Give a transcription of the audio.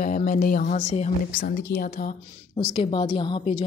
मैंने यहाँ से हमने पसंद किया था। उसके बाद यहाँ पे जो।